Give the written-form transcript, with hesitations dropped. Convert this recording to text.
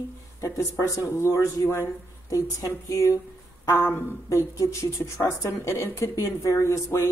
That this person lures you in, they tempt you, they get you to trust them. And it could be in various ways.